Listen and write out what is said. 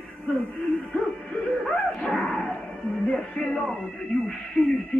Left alone, you filthy.